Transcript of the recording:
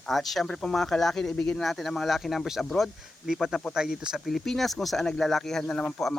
At syempre po mga kalaki, naibigay na natin ang mga lucky numbers abroad. Lipat na po tayo dito sa Pilipinas kung saan naglalakihan na naman po ang